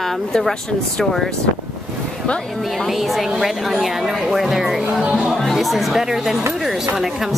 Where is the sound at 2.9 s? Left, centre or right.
Centre.